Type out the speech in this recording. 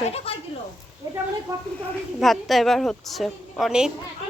ভাতটা এবার হচ্ছে অনেক।